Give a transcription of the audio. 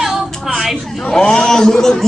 Hi. Oh,